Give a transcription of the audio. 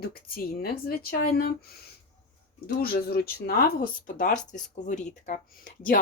Індукційних, звичайно. Дуже зручна в господарстві сковорідка.